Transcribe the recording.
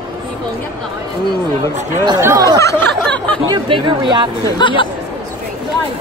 Ooh, looks good. Need a bigger reaction.